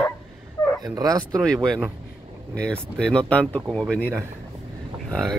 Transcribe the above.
En rastro y bueno, no tanto como venir a